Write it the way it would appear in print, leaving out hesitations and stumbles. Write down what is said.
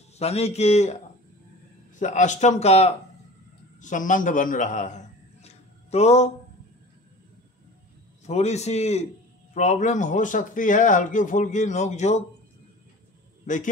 शनि की अष्टम का संबंध बन रहा है, तो थोड़ी सी प्रॉब्लम हो सकती है, हल्की फुल्की नोकझोंक, लेकिन।